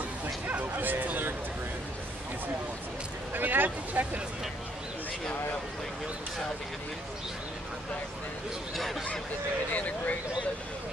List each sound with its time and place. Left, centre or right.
0.5 s speech: right
3.3 s speech: right
9.7 s speech: left